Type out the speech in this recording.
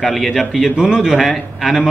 कर लिया, जबकि ये दोनों जो हैं।